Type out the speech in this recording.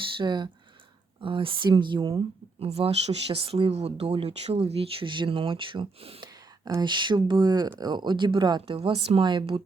Сім'ю, вашу щасливу долю, чоловічу, жіночу, щоб одібрати, у вас має бути.